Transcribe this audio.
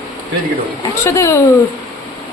এদিকে ঢোকো। একসাথে।